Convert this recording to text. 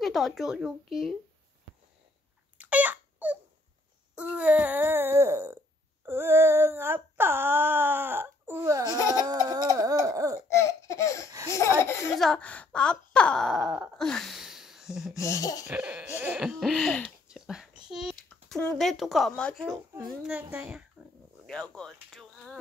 여기 놔줘, 여기. 아야! 으아, 으, 아파. 으아. 아, 주사 아파. 붕대도 감아줘. 응, 나가야. 우려고 좀.